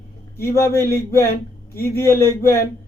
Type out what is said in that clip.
কিভাবে লিখবেন, কি দিয়ে লিখবেন।